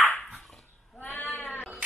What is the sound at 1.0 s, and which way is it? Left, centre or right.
Bleat, left.